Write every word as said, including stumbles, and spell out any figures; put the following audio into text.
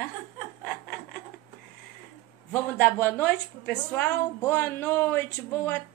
Vamos dar boa noite pro pessoal? Boa noite, boa.